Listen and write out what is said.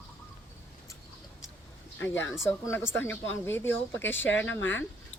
Ayan. So, kung nagustuhan nyo po ang video, paki-share naman.